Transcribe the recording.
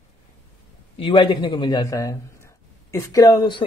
UI देखने को मिल जाता है। इसके अलावा दोस्तों।